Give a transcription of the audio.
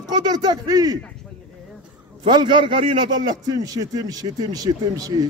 قدرتك فيه. فالغرغرينة ظلت تمشي تمشي تمشي تمشي.